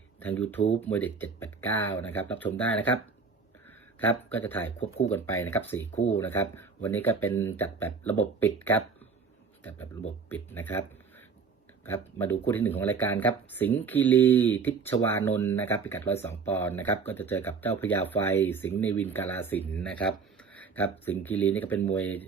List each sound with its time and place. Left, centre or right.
0.2 s speech: centre
4.0 s speech: centre
4.8 s speech: left
5.1 s speech: centre
11.9 s speech: centre